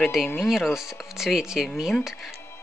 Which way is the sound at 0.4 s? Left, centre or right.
Centre.